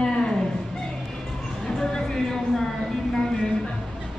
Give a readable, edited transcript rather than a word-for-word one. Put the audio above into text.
Before kasi yung team namin,